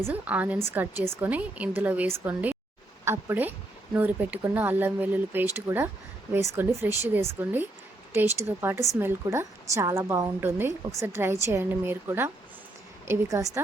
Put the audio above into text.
Onions cut చేసుకొని ఇందులో వేసుకోండి. అప్పుడే నూరి పెట్టుకున్న అల్లం వెల్లుల్లి పేస్ట్ కూడా వేసుకోండి. ఫ్రెష్ వేసుకోండి. టేస్ట్తో పాటు స్మెల్ కూడా చాలా బాగుంటుంది. ఒకసారి ట్రై చేయండి మీరు కూడా. ఇవి కాస్త.